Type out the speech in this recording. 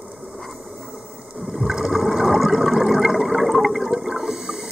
(no speech)